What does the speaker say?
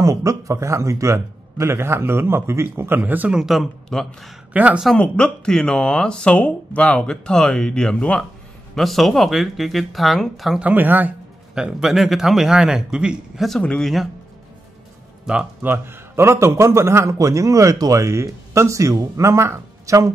Mục Đức và cái hạn Huỳnh Tuyền. Đây là cái hạn lớn mà quý vị cũng cần phải hết sức lưu tâm, đúng không ạ? Cái hạn sao Mục Đức thì nó xấu vào cái thời điểm, đúng không ạ? Nó xấu vào cái tháng 12. Đấy, vậy nên cái tháng 12 này quý vị hết sức phải lưu ý nhé. Đó, rồi. Đó là tổng quan vận hạn của những người tuổi Tân Sửu Nam Mạng trong.